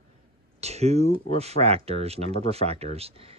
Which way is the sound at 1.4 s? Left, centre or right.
Right.